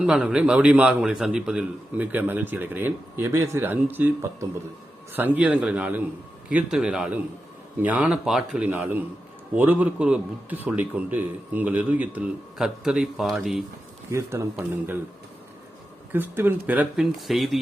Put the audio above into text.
அன்பானவர்களை, மறுபடியும் உங்களை சந்திப்பதில் மிக்க மகிழ்ச்சி அடைகிறேன். எபேசியர் 5:19, சங்கீதங்களினாலும் கீர்த்தனைகளினாலும் ஞான பாட்டுகளினாலும் ஒருவருக்கொருவர் புத்தி சொல்லிக்கொண்டு உங்கள் இருதயத்தில் கர்த்தரை பாடி கீர்த்தனம் பண்ணுங்கள். கிறிஸ்துவின் பிறப்பின் செய்தி.